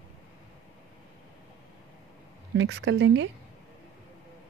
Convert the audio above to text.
Mix कर लेंगे।